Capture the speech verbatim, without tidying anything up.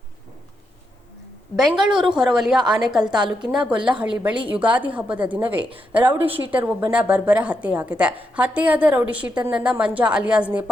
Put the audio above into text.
ಬೆಂಗಳೂರು ಹೊರವಲಯ ಆನೇಕಲ್ ತಾಲೂಕಿನ ಗೊಲ್ಲಹಳ್ಳಿ ಬಳಿ ಯುಗಾದಿ ಹಬ್ಬದ ದಿನವೇ ರೌಡಿ ಶೀಟರ್ ಒಬ್ಬನ ಬರ್ಬರ ಹತ್ಯೆಯಾಗಿದೆ. ಹತ್ಯೆಯಾದ ರೌಡಿ ಶೀಟರ್ನನ್ನ ಮಂಜಾ ಅಲಿಯಾಸ್.